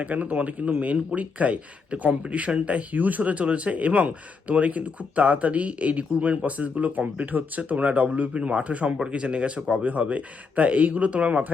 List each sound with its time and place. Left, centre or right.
0.0 s speech: right